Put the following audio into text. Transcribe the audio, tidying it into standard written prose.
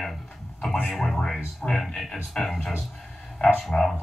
The money it would raise, and it's been just astronomical.